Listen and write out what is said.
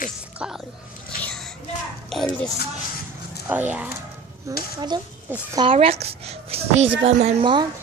Is called. And this, oh yeah, the Starex was used by my mom.